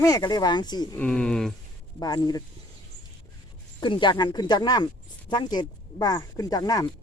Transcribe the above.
แม่ก็เลยวาจั่งสิ อืม บาดนี้ขึ้นจากหันขึ้นจากน้ำสังเกตว่าขึ้นจากน้ำ